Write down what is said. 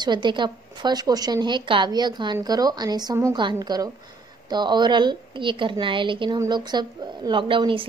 स्वाध्याय का first question है, काव्य गान करो અને समूह गान करो। तो ओवरऑल ये करना है, लेकिन हम लोग सब लॉकडाउन।